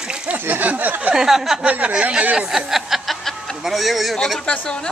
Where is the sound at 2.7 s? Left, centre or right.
Centre.